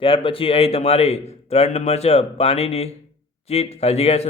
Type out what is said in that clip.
ત્યાર પછી અહીં તમારે 3 નંબર છે, પાણીની ચિત્ત ખાલી જગ્યા.